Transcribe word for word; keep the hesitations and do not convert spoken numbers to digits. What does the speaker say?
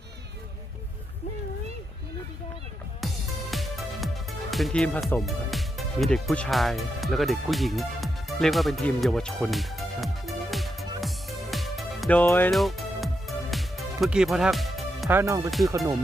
เป็นทีมผสมครับ มีเด็กผู้ชายแล้วก็เด็กผู้หญิง เรียกว่าเป็นทีมเยาวชนครับ โดยลูก เมื่อกี้พอทักพาน้องไปซื้อขนม